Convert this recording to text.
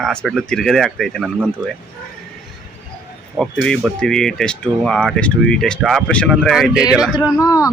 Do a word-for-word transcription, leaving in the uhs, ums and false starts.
Hospital ತಿರ್ಗದೇ ಆಗ್ತೈತೆ ನನಗಂತೂ. ಹೋಗ್ತೀವಿ, ಬರ್ತೀವಿ, ಟೆಸ್ಟು, ಆ ಟೆಸ್ಟು, ಈ ಟೆಸ್ಟು, ಆಪ್ರೇಷನ್ ಅಂದರೆ ಇದ್ದೇ ಇದೆಯಲ್ಲ. ಹೇಳಿದ್ರು.